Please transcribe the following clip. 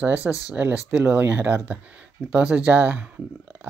Ese es el estilo de doña Gerarda. Entonces ya.